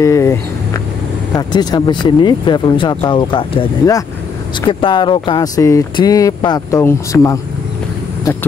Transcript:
Tadi sampai sini biar pemirsa tahu keadaannya. Nah, sekitar lokasi di Patung Semang.